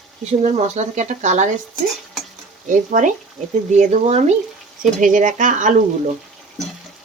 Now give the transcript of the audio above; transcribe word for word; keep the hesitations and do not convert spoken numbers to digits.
কি সুন্দর মশলা থেকে একটা কালার এসছে। এরপরে এতে দিয়ে দেবো আমি সে ভেজে রাখা আলুগুলো।